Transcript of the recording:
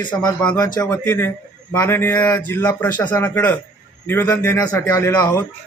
समाज बांधवांच्या वतीने माननीय जिल्हा प्रशासनाकडं निवेदन देण्यासाठी आलेलो आहोत.